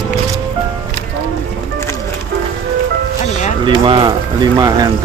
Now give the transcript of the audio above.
5 NT.